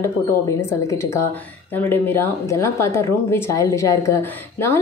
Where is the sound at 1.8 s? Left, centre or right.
Centre.